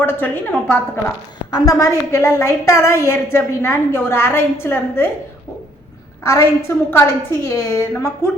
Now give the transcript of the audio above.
போட சொல்லி நம்ம பார்த்துக்கலாம். அந்த மாதிரி இருக்கையில் லைட்டாக தான் ஏறுச்சு அப்படின்னா நீங்கள் ஒரு அரை இன்ச்சிலேருந்து அரை இன்ச்சு முக்கால் இன்ச்சு நம்ம கூட்டி.